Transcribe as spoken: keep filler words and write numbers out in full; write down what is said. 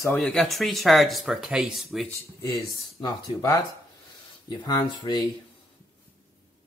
So you get three charges per case, which is not too bad. You have hands-free.